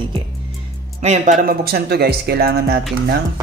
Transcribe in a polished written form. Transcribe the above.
Ngayon, para mabuksan to guys, kailangan natin ng